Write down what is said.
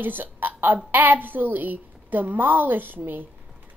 Just absolutely demolished me.